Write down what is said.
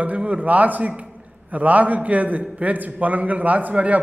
பதிவு ராசி ராகு கேது பயிற்சி பலன்கள் ராசி வாரியாக.